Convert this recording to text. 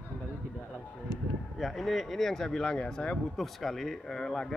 Tidak langsung. Ya, ini yang saya bilang ya, saya butuh sekali laga.